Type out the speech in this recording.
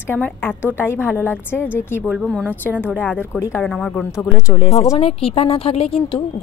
আজকে আমার এতটাই ভালো লাগছে যে কি বলবো, মনে হচ্ছে না ধরে আদর করি, কারণ আমার গ্রন্থগুলো চলে এসেছে। ভগবানের কৃপা না থাকলে কিন্তু।